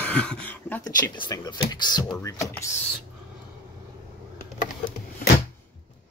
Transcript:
Not the cheapest thing to fix or replace.